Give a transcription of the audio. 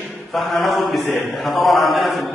فإحنا هناخد مثال. إحنا طبعا عندنا في.